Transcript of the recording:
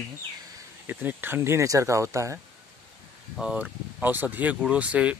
है, इतनी ठंडी नेचर का होता है और औषधीय गुणों से।